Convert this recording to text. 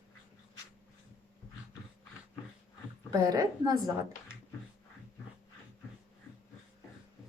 Вперед, назад.